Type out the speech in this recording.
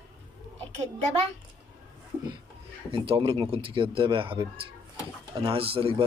كدابة. انت عمرك ما كنت كدابة يا حبيبتي. أنا عايز أسألك بقى.